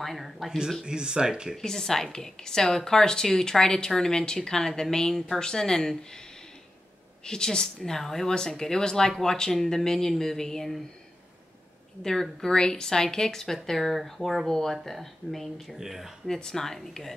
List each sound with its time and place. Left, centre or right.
0.0 s speech: centre
0.8 s speech: right
1.6 s a woman's voice: centre
7.2 s a woman's voice: centre
12.0 s a woman's voice: centre
15.7 s speech: centre
16.3 s a woman's voice: centre